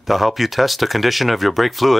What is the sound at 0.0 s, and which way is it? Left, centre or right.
Speech, centre.